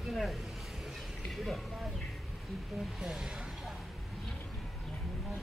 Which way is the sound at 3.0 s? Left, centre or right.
Centre.